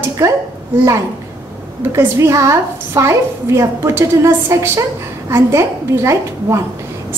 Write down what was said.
Vertical line, because we have 5, we have put it in a section and then we write 1.